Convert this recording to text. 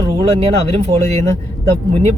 Rule തന്നെയാണ് അവരും follow ചെയ്യുന്നത്. മുന്നിൽ.